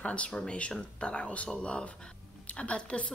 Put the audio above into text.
Transformation that I also love. But this